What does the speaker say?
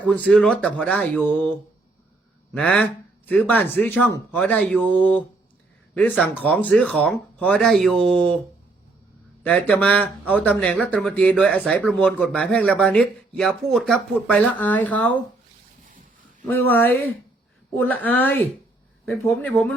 คุณซื้อรถแต่พอได้อยู่ นะ ซื้อบ้านซื้อช่องพอได้อยู่ หรือสั่งของซื้อของพอได้อยู่ แต่จะมาเอาตำแหน่งรัฐมนตรีโดยอาศัยประมวลกฎหมายแพ่งและพาณิชย์อย่าพูดครับพูดไปแล้วอายเขา ไม่ไหว พูดละอาย เป็นผมนี่ผม